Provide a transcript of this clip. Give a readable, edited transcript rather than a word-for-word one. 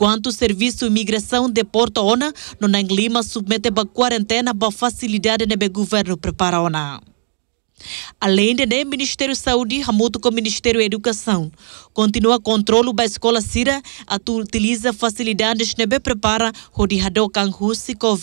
Enkuantu Servisu Imigrasaun deporta ona no na'in-lima submete ba kuarentena ba fasilidade ne'ebé governu prepara ona. Aleinde ne'e, Ministériu Saúde hamutuk ho Ministériu Edukasaun kontinua kontrolu ba eskola sira atu utiliza fasilidades ne'ebé prepara hodi hadook an husi COVID.